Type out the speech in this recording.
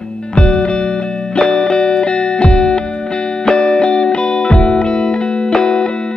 (no speech)